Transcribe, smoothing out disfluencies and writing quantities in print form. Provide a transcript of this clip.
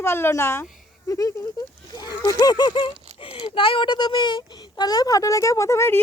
পারলো না। নাই ওটা তুমি তাহলে ফাটুলাকে প্রথমে।